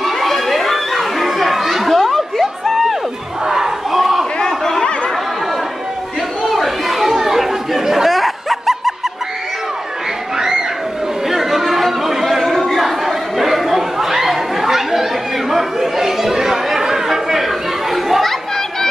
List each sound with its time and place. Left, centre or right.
0.0 s children playing: centre
3.4 s battle cry: centre
3.9 s a sound: centre
4.5 s chatter: centre
6.4 s chatter: centre
10.3 s a sound: right
11.2 s chatter: centre